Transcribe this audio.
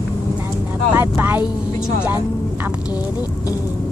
Bye bye. Picioarele. I'm kidding.